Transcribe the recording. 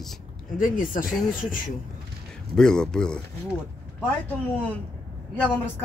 Да нет, Саша, я не шучу. Было, было. Вот. Поэтому я вам расскажу.